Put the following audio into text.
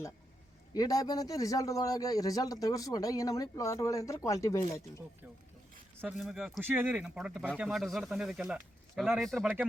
ಈ ಟೈಪ್ ಏನೈತಿ, ರಿಸಲ್ಟ್ ಒಳಗೆ ರಿಸಲ್ಟ್ ತೆಗೆಸ್ಕೊಂಡ ಈ ನಮೂನಿ ಪ್ಲಾಟ್ಗಳು ಅಂತ ಕ್ವಾಲಿಟಿ ಬೆಳೀಲತ್ತೀವಿ. Okay okay sir, ನಿಮಗೆ ಖುಷಿ ಅದಿರಿ ನಮ್ಮ ಪ್ರಾಡಕ್ಟ್ ಬಳಕೆ ಮಾಡಿ ರಿಸಲ್ಟ್ ತಂದಿದ್ದಕ್ಕೆಲ್ಲ? ಎಲ್ಲ ರೈತರು ಬಳಕೆ.